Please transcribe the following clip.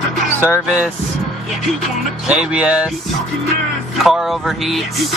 Service, ABS, car overheats.